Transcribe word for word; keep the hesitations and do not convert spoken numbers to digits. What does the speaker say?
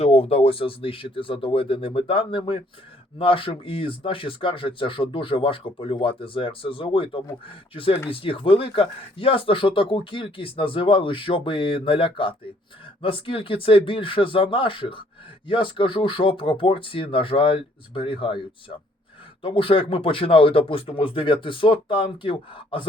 Вдалося знищити за доведеними даними нашим, і наші скаржаться, що дуже важко полювати за Р С З О, і тому чисельність їх велика. Ясно, що таку кількість називали, щоби налякати. Наскільки це більше за наших, я скажу, що пропорції, на жаль, зберігаються. Тому що як ми починали, допустимо, з дев'ятисот танків, а